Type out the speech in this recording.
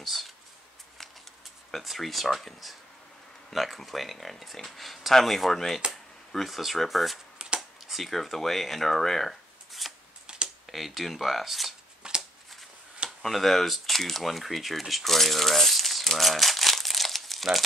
But 3 Sarkhans. Not complaining or anything. Timely Hordemate, Ruthless Ripper, Seeker of the Way, and our rare, a Dune Blast. One of those, choose one creature, destroy the rest. Not